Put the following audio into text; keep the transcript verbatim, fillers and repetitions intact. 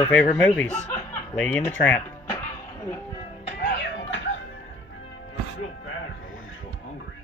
Her favorite movies, Lady and the Tramp. I feel bad if I wasn't so hungry.